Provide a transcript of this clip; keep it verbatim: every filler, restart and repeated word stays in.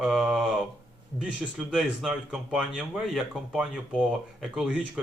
Більшість людей знають компанію Amway як компанію по екологічно.